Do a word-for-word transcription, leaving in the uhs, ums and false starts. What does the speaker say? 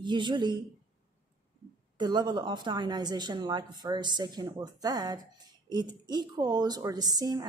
Usually, the level of the ionization, like first, second, or third, it equals or the same.